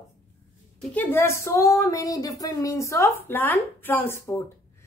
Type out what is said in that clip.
ठीक है, there are so many different means of land transport.